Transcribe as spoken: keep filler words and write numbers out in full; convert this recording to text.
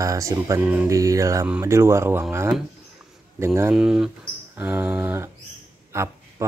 Simpan di dalam di luar ruangan dengan eh, apa.